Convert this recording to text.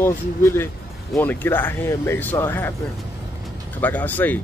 Ones who really want to get out here and make something happen. Cause like I say,